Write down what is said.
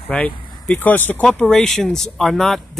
Right? Because the corporations are not